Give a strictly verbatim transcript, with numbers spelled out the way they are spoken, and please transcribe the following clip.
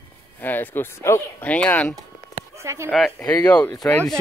All right, let's go. Oh, hang on. Second. All right, here you go. It's ready to shoot.